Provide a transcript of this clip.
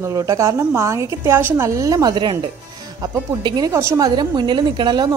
കേട്ടോ. കാരണം മാങ്ങയ്ക്ക് അത്യാവശ്യം നല്ല മധുരമുണ്ട്. അപ്പോൾ പുഡിങ്ങിന് കുറച്ച് മധുരം മുന്നിൽ നിൽക്കണല്ലോ എന്ന്.